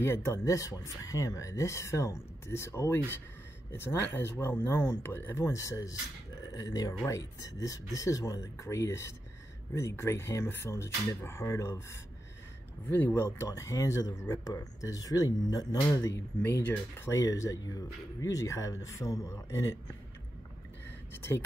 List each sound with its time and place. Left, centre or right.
0.0 s speech: left
0.5 s speech: left
12.8 s speech: left
13.6 s speech: left
14.4 s speech: left
16.4 s speech: left
17.0 s speech: left
21.1 s speech: left